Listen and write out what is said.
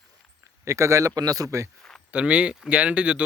एका गायला 50 रुपये. तर मी गॅरंटी देतो.